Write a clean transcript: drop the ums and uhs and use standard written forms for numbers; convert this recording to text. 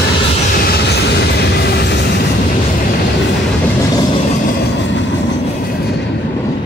(no speech)